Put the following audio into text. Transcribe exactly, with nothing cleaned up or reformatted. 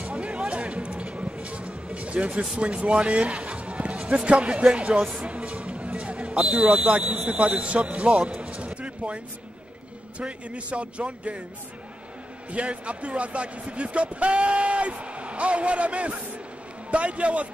James swings one in. This can be dangerous. Abdul Razak Yusuf had his shot blocked. Three points, three initial drawn games. Here is Abdul Razak Yusuf. He's got pace! Oh, what a miss! The idea was.